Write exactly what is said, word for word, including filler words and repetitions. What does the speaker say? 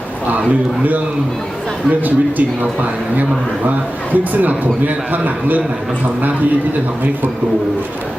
อ่าลืมเรื่อง เรื่องชีวิตจริงเราไปอะไรเงี้ยมันเหมือนว่าซึ่งซึ่งสำหรับผมเนี่ยถ้าหนังเรื่องไหนมันทำหน้าที่ที่จะทำให้คนดู